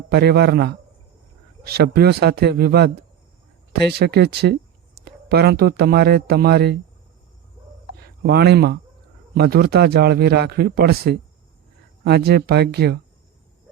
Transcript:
પરિવારના સભ્યો સાથે વિવાદ થઈ શકે છે, પરંતુ તમારે તમારી વાણીમાં મધુરતા જાળવી રાખવી પડશે. આજે ભાગ્ય.